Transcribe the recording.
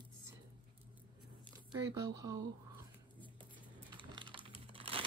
Very boho.